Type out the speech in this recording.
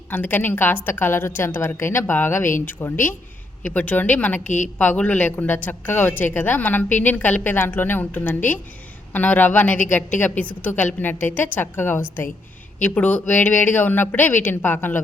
అందుకని ఇంకాస్త కలర్ వచ్చేంత వరకు అయినా బాగా వేయించుకోండి. ఇప్పుడు చూడండి, మనకి పగుళ్ళు లేకుండా చక్కగా వచ్చాయి కదా. మనం పిండిని కలిపే దాంట్లోనే ఉంటుందండి. మనం రవ్వ అనేది గట్టిగా పిసుకుతూ కలిపినట్టయితే చక్కగా వస్తాయి. ఇప్పుడు వేడివేడిగా ఉన్నప్పుడే వీటిని పాకంలో